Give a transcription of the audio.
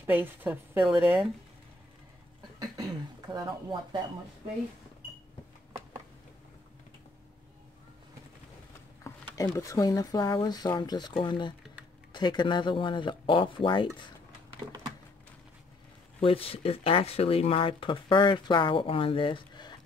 Space to fill it in because I don't want that much space in between the flowers. So I'm just going to take another one of the off-whites, which is actually my preferred flower on this.